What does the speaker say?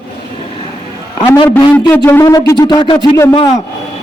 আমার ব্যাংকে জমানো কিছু টাকা ছিল মা।